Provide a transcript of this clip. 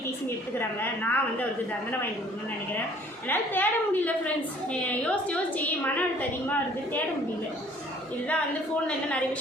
Teasing எடுத்துக்கிறாங்க. நான் வந்து அவருக்கு தண்டனை வாங்கி கொடுக்கணும்னு நினைக்கிறேன். என்னால் தேட முடியல ஃப்ரெண்ட்ஸ். யோசிச்சு யோசிச்சு மன அழுத்தம் அதிகமாக இருக்குது, தேட முடியல. இதுதான் வந்து ஃபோனில் இன்னும் நிறைய.